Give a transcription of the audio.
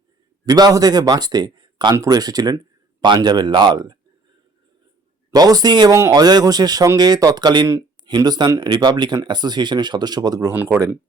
বিবাহ থেকে বাঁচতে কানপুরে এসেছিলেন পাঞ্জাবের লাল। ভগৎ সিং এবং অজয় ঘোষের সঙ্গে তৎকালীন হিন্দুস্তান রিপাবলিকান অ্যাসোসিয়েশনের সদস্যপদ গ্রহণ করেন।